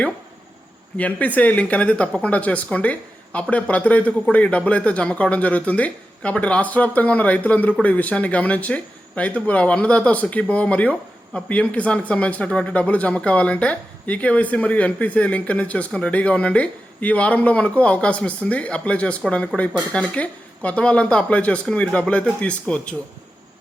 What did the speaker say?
NPCI link అనేది తప్పకుండా చేసుకోండి. అప్పుడే ప్రతి రైతుకు కూడా ఈ డబ్బులు అయితే జమ కావడం జరుగుతుంది. కాబట్టి రాష్ట్ర వ్యాప్తంగా ఉన్న రైతులందరూ కూడా ఈ విషయాన్ని గమనించి రైతు అన్నదాత సుఖీభవ మరియు పిఎం కిసాన్కి సంబంధించినటువంటి డబ్బులు జమ కావాలంటే ఈకేవైసీ మరియు ఎన్పిసిఐ లింక్ అనేది చేసుకుని రెడీగా ఉండండి. ఈ వారంలో మనకు అవకాశం ఇస్తుంది అప్లై చేసుకోవడానికి కూడా. ఈ పథకానికి కొత్త వాళ్ళంతా అప్లై చేసుకుని మీరు డబ్బులు అయితే తీసుకోవచ్చు.